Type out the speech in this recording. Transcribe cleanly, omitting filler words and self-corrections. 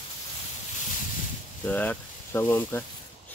Так, соломка.